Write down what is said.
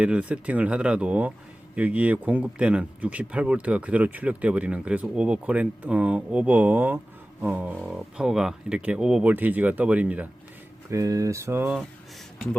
를 세팅을 하더라도 여기에 공급되는 68V가 그대로 출력돼 버리는, 그래서 over current, over power가 이렇게 over voltage가 떠버립니다. 그래서 한번.